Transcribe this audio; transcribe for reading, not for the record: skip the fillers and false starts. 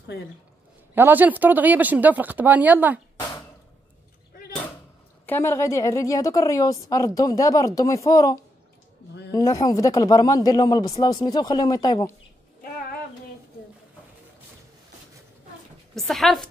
يلا جي نفطروا دغيا باش نبداو في القطبان. يلا كامل غادي يعري لي هذوك الريوس، نردهم دابا، ردهم يفوروا، نلوحهم في داك البرمة، ندير لهم البصله وسميتو وخليهم يطيبوا. بالصحة.